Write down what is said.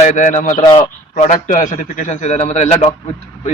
ಇದೆ, ನಮ್ಮ ಹತ್ರ ಪ್ರಾಡಕ್ಟ್ ಸರ್ಟಿಫಿಕೇಶನ್ಸ್ ಇದೆ, ನಮ್ಮ ಹತ್ರ ಎಲ್ಲ ಡಾಕ್.